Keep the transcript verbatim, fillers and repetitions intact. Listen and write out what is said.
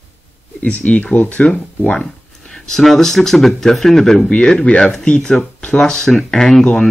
is equal to one. So now this looks a bit different, a bit weird. We have theta plus an angle on